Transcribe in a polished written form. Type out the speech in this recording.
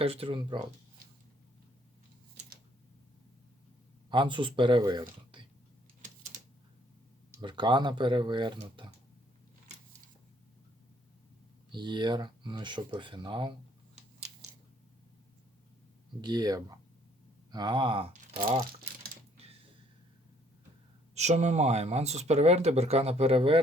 Кажуть руни правду. Ансус перевернутий. Беркана перевернута. Єра. Ну і що по фіналу? Геба. А, так. Що ми маємо? Ансус перевернутий, Беркана перевернута.